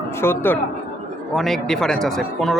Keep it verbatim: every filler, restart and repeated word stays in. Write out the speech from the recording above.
সত্তর। অনেক ডিফারেন্স আছে, পনেরো।